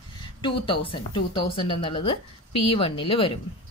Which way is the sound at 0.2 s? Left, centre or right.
Centre.